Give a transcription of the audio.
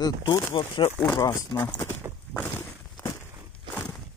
Тут вообще ужасно.